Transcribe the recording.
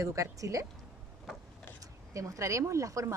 Educar Chile. Te mostraremos la forma